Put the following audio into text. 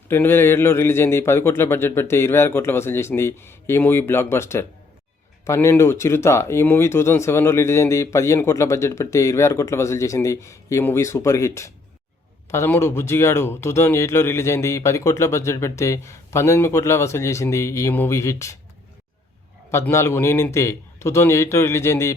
2007లో release అయింది. 10 కోట్ల budget పెడితే 26 కోట్ల వసూలు చేసింది. ఈ మూవీ బ్లాక్ బస్టర్. 12 చిరుత. ఈ మూవీ 2007లో రిలీజ్ అయింది. 15 కోట్ల బడ్జెట్ పెడితే 26 కోట్ల వసూలు చేసింది. ఈ movie super hit. 13 Bujjigadu. 2008లో release అయింది. 10 కోట్ల బడ్జెట్ పెడితే 19 కోట్ల వసూలు చేసింది. ఈ మూవీ హిట్. 14 నేనింతే. 2008లో రిలీజ్ అయింది.